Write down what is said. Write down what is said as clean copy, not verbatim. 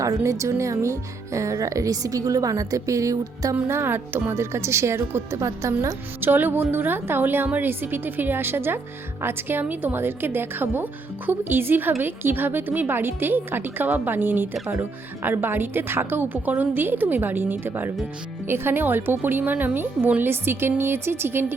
কারণের জন্যে আমি রেসিপিগুলো বানাতে পেরে উঠতাম না আর তোমাদের কাছে শেয়ারও করতে পারতাম না। চলো বন্ধুরা, তাহলে আমার রেসিপিতে ফিরে আসা যাক। আজকে আমি তোমাদেরকে দেখাবো খুব ইজিভাবে কিভাবে তুমি বাড়িতেই কাঠি কাবাব বানিয়ে নিতে পারো আর বাড়িতে থাকা উপকরণ দিয়েই তুমি বানিয়ে নিতে পারবে। এখানে অল্প পরিমাণ আমি বোনলেস চিকেন নিয়েছি। চিকেনটি